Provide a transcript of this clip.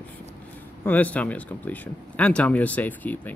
Well, there's Tamiyo's completion. And Tamiyo's safekeeping.